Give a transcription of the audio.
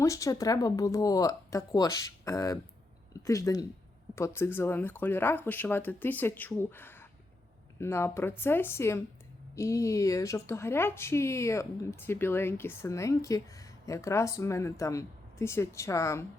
Тому що треба було також тиждень по цих зелених кольорах вишивати 1000 на процесі, і жовто-гарячі, ці біленькі, синенькі, якраз у мене там 1000.